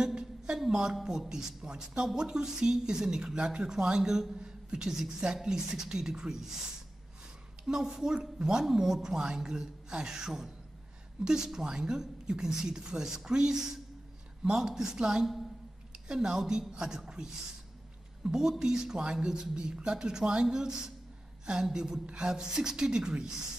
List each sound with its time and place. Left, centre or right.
0.0 s a sound: centre
0.7 s speech: centre
7.6 s a man's voice: centre